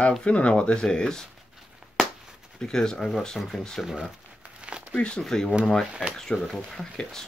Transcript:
I think I know what this is because I got something similar recently, one of my extra little packets.